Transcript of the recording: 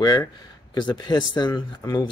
Because the piston moves.